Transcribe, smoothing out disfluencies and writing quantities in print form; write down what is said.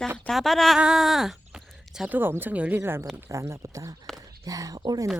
자, 다 봐라. 자두가 엄청 열리려나 보다. 야, 올해는.